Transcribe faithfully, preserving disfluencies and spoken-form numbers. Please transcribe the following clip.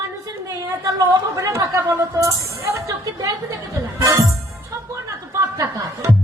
মানুষের মেয়ে, তা লোভ হবে না টাকা বলো তো? এবার চোখে দেখবে দেখে চলে সব না তো পাঁচ টাকা।